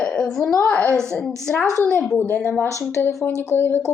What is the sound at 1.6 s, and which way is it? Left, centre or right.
Speech, right.